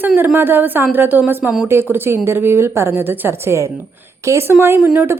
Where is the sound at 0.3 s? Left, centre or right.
Right.